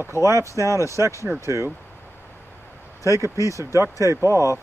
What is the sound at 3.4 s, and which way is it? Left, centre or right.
Speech, left.